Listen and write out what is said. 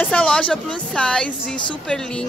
Essa loja plus size, super linda.